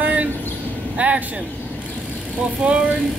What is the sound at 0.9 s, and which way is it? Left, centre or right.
Speech, right.